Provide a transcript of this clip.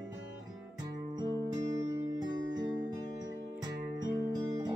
(no speech)